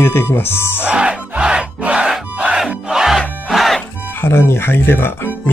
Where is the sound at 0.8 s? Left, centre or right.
Right.